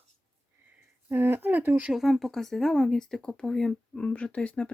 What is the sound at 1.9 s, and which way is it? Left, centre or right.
Speech, centre.